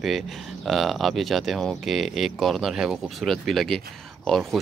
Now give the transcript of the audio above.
पे आप ये चाहते हो कि एक कॉर्नर है वो खूबसूरत भी लगे और।